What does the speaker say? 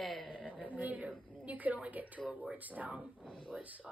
I mean, you could only get two awards down. It was.